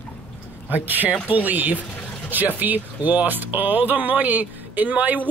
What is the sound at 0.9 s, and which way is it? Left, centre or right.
Speech, right.